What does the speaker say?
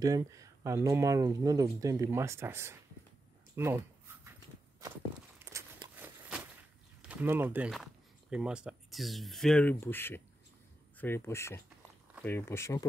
Them are normal rooms. None of them be masters. None. None of them be master. It is very bushy, very bushy, very bushy.